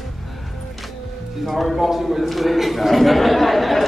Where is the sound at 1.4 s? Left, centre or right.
Centre.